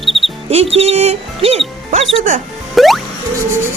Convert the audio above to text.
2, 1. Başladı.